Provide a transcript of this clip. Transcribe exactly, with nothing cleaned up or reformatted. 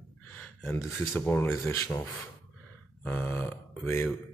And this is the polarization of uh, wave.